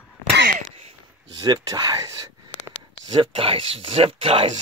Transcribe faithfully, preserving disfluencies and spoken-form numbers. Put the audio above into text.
Zip ties. Zip ties. Zip ties.